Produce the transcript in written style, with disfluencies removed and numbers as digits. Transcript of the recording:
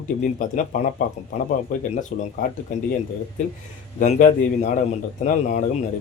எப்படின்னு பார்த்தீங்கன்னா பணப்பாக்கம். பணப்பாக்கம் போய் என்ன சொல்லுவாங்க? காட்டுக்கண்டிகை என்ற இடத்தில் கங்காதேவி நாடக மன்றத்தினால் நாடகம்.